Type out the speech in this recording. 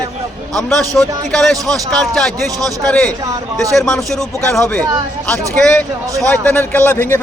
আমরা সত্যিকারের সংস্কার চাই, যে সংস্কারে দেশের মানুষের উপকার হবে। আজকে শয়তানের কেল্লা ভেঙে।